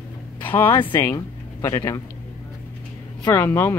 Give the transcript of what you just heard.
Pausing, for a moment.